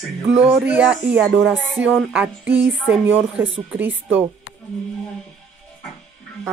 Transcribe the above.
Gloria y adoración a ti, Señor Jesucristo.